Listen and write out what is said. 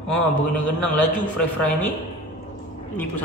Ha, berenang-renang laju fry-fry ni. Ni pun.